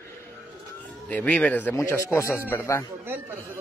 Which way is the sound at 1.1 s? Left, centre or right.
Left.